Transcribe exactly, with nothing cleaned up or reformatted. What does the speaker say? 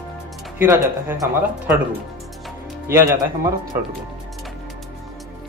फिर आ जाता है हमारा थर्ड रो, ये आ जाता है हमारा थर्ड रो।